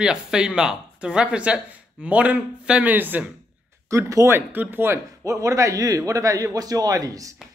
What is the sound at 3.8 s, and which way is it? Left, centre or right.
Speech, right.